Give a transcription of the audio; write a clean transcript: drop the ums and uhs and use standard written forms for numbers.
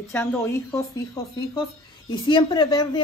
Echando hijos, hijos, hijos, y siempre verde.